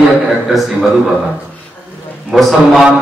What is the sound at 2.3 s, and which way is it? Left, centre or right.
Speech, centre.